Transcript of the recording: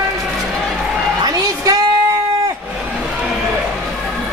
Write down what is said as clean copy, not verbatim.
Amici!